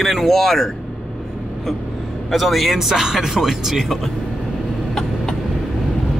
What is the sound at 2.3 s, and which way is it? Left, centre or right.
Speech, centre.